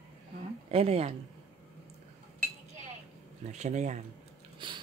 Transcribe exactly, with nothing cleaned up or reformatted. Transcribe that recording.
Hmm? Ayan na yan. Na, siya na yan.